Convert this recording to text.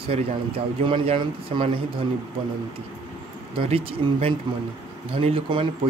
ବିଷୟରେ ଜାଣନ୍ତି, ଆଉ ଯେଉଁମାନେ ଜାଣନ୍ତି ସେମାନେ ହିଁ ଧନୀ ବନନ୍ତି। The rich invent money. ଧନୀ ଲୋକମାନେ।